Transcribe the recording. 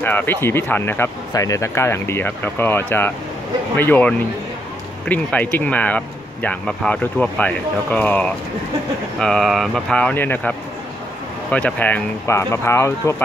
พิถีพิถันนะครับใส่ในตะกร้าอย่างดีครับแล้วก็จะ ไม่โยน กลิ้งไปกลิ้งมาครับอย่างมะพร้าวทั่วๆไปแล้วก็ มะพร้าวเนี่ยนะครับ ก็จะแพงกว่ามะพร้าวทั่วไป